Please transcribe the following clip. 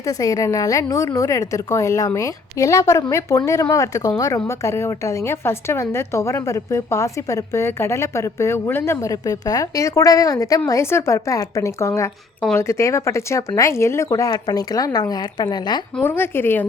செய்கிறனால 100 100 எடுத்திருக்கோம். எல்லாமே எல்லா பருப்புமே பொன்னிறமாக வறுத்துக்கோங்க, ரொம்ப கருக விட்டுறாதீங்க. ஃபஸ்ட்டு வந்து துவரம் பருப்பு, பாசி பருப்பு, கடலை பருப்பு, உளுந்தம் பருப்பு, இப்போ இது கூடவே வந்துட்டு மைசூர் பருப்பு ஆட் பண்ணிக்கோங்க. உங்களுக்கு தேவைப்பட்டுச்சு அப்படின்னா எள்ளு கூட ஆட் பண்ணிக்கலாம், நாங்கள் ஆட் பண்ணலை. முருங்கைக்கீரையை வந்து